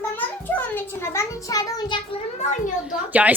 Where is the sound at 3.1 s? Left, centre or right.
Right.